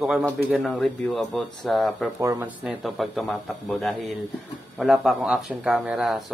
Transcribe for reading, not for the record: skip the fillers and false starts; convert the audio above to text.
Ko kayo mabigyan ng review about sa performance nito pag tumatakbo dahil wala pa akong action camera. So,